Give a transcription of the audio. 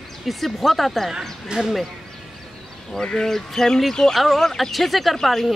इससे बहुत आता है घर में और फैमिली को और अच्छे से कर पा रही हैं।